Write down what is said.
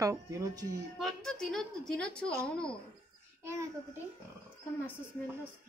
తినొచ్చి. వద్దు, తినొద్దు, తినొచ్చు అవును. ఏ నాకు ఒకటి. కానీ మస్తు స్మెల్ వస్తుంది.